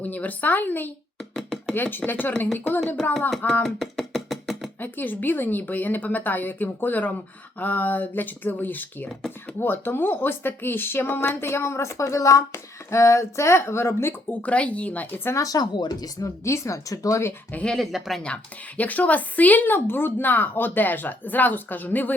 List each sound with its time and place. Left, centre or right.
0.0 s speech: left
1.4 s chopping: centre
1.7 s speech: left
3.0 s speech: centre
3.6 s chopping: centre
4.8 s speech: left
14.3 s speech: left
15.4 s speech: left
16.4 s speech: left
17.9 s speech: centre
18.8 s speech: left